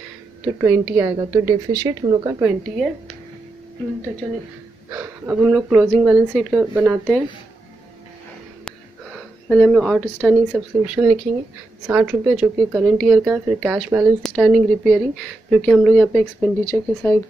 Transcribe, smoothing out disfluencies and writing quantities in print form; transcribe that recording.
तो 20 आएगा। तो डेफिसिट हम लोग का 20 है। तो चलिए अब हम लोग closing balance sheet बनाते हैं। पहले हम लोग आउटस्टैंडिंग सब्सक्रिप्शन लिखेंगे 60 रुपये, जो कि करंट ईयर का है। फिर cash balance standing repairing, जो कि हम लोग यहाँ पे एक्सपेंडिचर के साइड।